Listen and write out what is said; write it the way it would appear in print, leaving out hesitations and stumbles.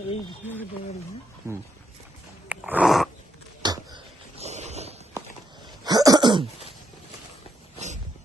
হুম।